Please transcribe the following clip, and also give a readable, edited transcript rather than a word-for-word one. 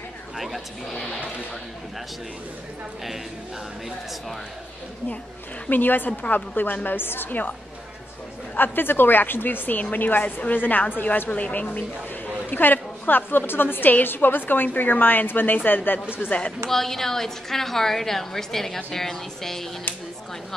I got to be here and I could be partnered with Ashley and made it this far. Yeah. I mean, you guys had probably one of the most, physical reactions we've seen when it was announced that you guys were leaving. I mean, you kind of collapsed a little bit on the stage. What was going through your minds when they said that this was it? Well, you know, it's kind of hard. We're standing up there and they say, you know, who's going home.